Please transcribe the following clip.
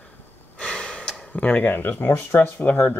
And again, just more stress for the hard